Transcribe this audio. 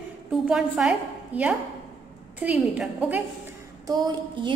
2.5 या 3 metre. Okay, तो ये।